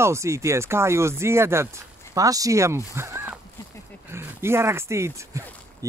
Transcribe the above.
Klausīties, kā jūs dziedat pašiem, ierakstīt.